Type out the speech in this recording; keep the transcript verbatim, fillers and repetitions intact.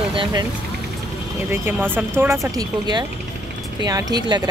हो गए फ्रेंड्स। ये देखिए मौसम थोड़ा सा ठीक हो गया है, तो यहाँ ठीक लग रहा है।